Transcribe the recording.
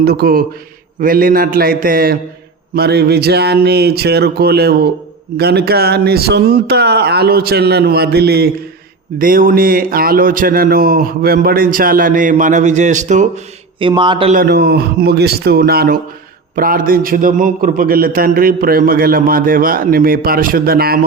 ముందుకు వెళ్ళినట్లయితే మరి విజయాన్ని చేరుకోలేవు. గనుక నీ సొంత ఆలోచనలను వదిలి దేవుని ఆలోచనను వెంబడించాలని మనవి చేస్తూ ఈ మాటలను ముగిస్తూ ఉన్నాను. ప్రార్థించుదము. కృపగల తండ్రి, ప్రేమగల మా దేవ, నీ మీ పరిశుద్ధ నామం.